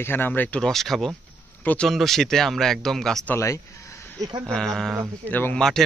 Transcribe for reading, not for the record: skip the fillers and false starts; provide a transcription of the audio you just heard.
এখানে আমরা একটু রস খাবো। প্রচন্ড শীতে আমরা একদম গাছতলায় এবং মাঠে।